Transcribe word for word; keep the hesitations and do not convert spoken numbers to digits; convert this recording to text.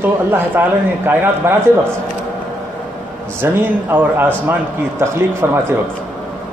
तो अल्लाह ताला ने कायनात बनाते वक्त, ज़मीन और आसमान की तख्लीक फरमाते वक्त।